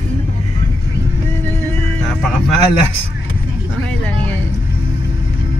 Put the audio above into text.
Napakamalas. Okay lang yan.